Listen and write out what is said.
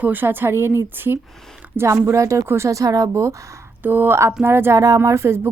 খোসা ছাড়িয়ে নিচ্ছি, জাম্বুরাটার খোসা ছাড়াবো। তো আপনারা যারা আমার ফেসবুক